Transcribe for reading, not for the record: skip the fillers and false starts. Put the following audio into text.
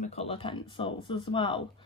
Colour pencils as well.